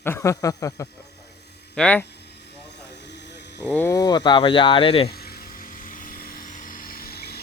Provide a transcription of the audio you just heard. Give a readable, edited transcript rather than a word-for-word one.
ใช่ไหม โอ้ ตาพญาได้ดิ